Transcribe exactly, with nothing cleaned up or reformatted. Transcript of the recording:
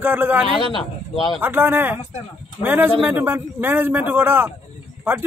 అధికారులు కానీ అట్లానే మేనేజ్మెంట్ మేనేజ్మెంట్ కూడా పట్టి.